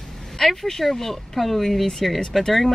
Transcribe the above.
I for sure will probably be serious, but during